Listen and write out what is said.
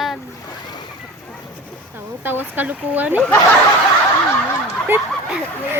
Tawang-tawas kalukuhan eh.